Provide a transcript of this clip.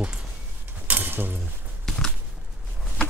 Pierdolę.